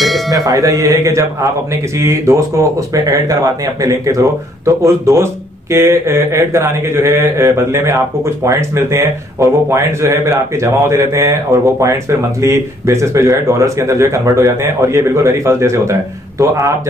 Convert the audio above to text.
इसमें फ़ायदा ये है कि जब आप अपने किसी दोस्त को उस पर ऐड करवाते हैं अपने लिंक के थ्रू, तो उस दोस्त के ऐड कराने के जो है बदले में आपको कुछ पॉइंट्स मिलते हैं और वो पॉइंट्स जो है फिर आपके जमा होते रहते हैं और वो पॉइंट्स फिर मंथली बेसिस पे जो है डॉलर्स के अंदर जो है कन्वर्ट हो जाते हैं और ये बिल्कुल very first day से होता है। तो आप।